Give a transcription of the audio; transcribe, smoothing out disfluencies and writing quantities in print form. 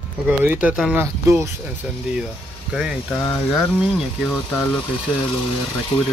Ok, ahorita están las dos encendidas. Ok, ahí está Garmin y aquí está lo que dice lo de Recovery.